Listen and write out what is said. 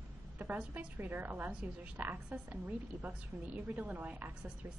The browser-based reader allows users to access and read ebooks from the eRead Illinois Access